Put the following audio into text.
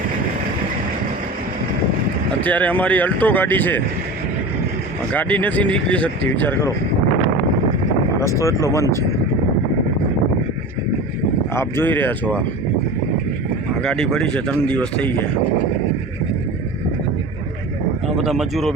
અત્યારે અમારી અલ્ટો ગાડી છે, આ ગાડી નથી નીકળી શકતી. વિચાર કરો, રસ્તો એટલો બંધ છે. આપ જોઈ રહ્યા છો, આ ગાડી પડી છે, 3 દિવસ થઈ ગયા. આ બધા મજૂરો.